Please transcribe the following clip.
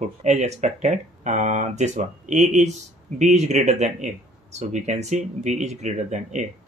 As expected, this one, B is greater than A. So we can see B is greater than A.